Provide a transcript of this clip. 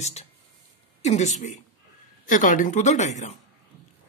In this way, according to the diagram.